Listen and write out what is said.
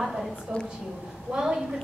That it spoke to you. Well, you could